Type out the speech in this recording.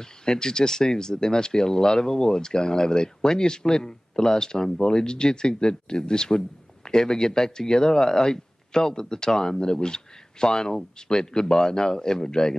It just seems that there must be a lot of awards going on over there. When you split the last time, Paulie, did you think that this would ever get back together? I felt at the time that it was final split, goodbye, no ever Dragon.